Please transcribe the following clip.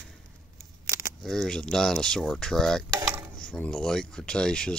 There's a dinosaur track from the late Cretaceous.